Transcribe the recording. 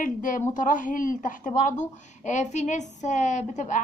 مترهل تحت بعضه. في ناس بتبقى.